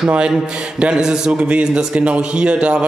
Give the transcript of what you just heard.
Schneiden. Dann ist es so gewesen, dass genau hier da